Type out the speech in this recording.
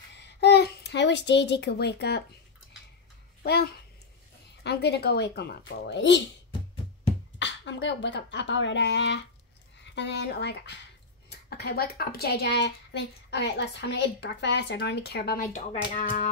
I wish JJ could wake up. Well, I'm gonna go wake him up already. I'm gonna wake up already. And then, like, okay, wake up, JJ. I mean, alright, let's time to eat breakfast. I don't even care about my dog right now.